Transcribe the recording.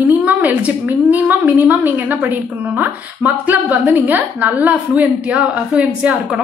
Minimum நீங்கள் என்ன பண்ணியிருக்கணும்னா மத்லப் வந்து நீங்கள் நல்லா ஃப்ளூயன்சியாக இருக்கணும்.